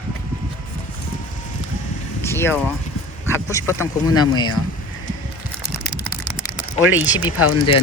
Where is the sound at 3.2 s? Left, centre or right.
Centre.